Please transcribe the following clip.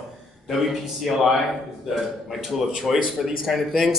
WPCLI is my tool of choice for these kind of things.